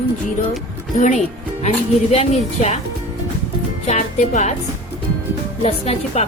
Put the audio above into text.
जिरं, धणे आणि हिरव्या मिरच्या 4 ते 5, लसणाची.